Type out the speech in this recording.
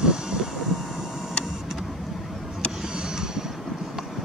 (no speech)